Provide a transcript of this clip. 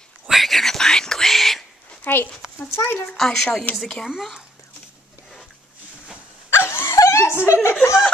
We're gonna find Quinn. Right, let's find her. I shall use the camera.